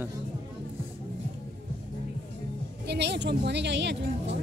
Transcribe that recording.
Cái này là trong bữa này cho ý là.